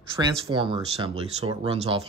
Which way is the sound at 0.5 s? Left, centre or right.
Centre.